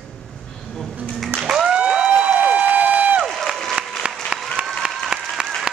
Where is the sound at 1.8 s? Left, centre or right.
Right.